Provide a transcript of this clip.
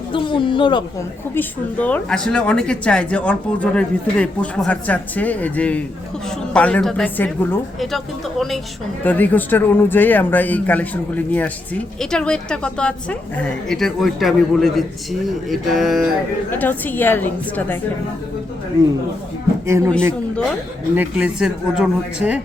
একদম অন্যরকম, খুবই সুন্দর। আসলে অনেকে চায় যে অল্প ওজনের ভিতরে পুষ্পহার চাচ্ছে, এই যে খুব সুন্দর এটা পার্লের উপরে দেখেন। সেটগুলো। এটাও কিন্তু অনেক সুন্দর। তো রিকোয়েস্টের অনুযায়ী আমরা এই কালেকশনগুলি নিয়ে আসছি। এটার ওয়েটটা কত আছে? হ্যাঁ, এটার ওয়েটটা আমি বলে দিচ্ছি। এটা এটা হচ্ছে ইয়াররিংসটা দেখেন। এই হলো খুবই সুন্দর। নেকলেসের ওজন হচ্ছে।